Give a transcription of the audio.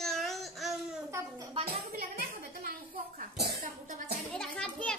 বাঁধাকপি লাগে না খাবে তো মাংস খা। ওটা বাচ্চা। এটা খাবি।